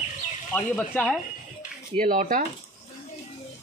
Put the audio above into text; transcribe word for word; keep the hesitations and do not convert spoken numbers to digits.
और ये बच्चा है, ये लौटा।